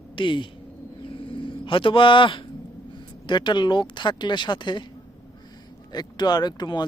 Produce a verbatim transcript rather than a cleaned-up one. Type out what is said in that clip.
সত্যি হয়তোবা দু একটা লোক থাকলে সাথে একটু আর একটু মজা।